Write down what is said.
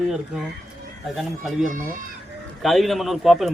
இருக்கும். அதுக்காக நம்ம கழுவிடணும். கழுவி நம்ம இன்னொரு கோப்பையில்.